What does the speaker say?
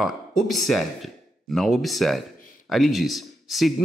Observe, não observe. Aí ele diz,